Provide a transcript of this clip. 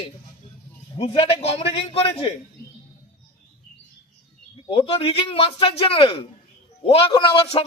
গুজরাটে কম রিগিং করেছে? ও তো rigging master general, ও এখন আবার।